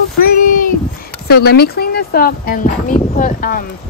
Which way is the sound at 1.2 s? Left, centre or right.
Left.